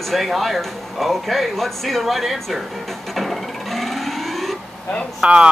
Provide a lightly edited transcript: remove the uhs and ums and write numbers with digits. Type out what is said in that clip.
Saying higher. Okay, let's see the right answer.